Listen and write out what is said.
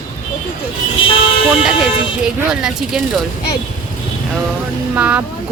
কোনটা খেয়েছিস, egg roll না chicken roll? Egg. মা।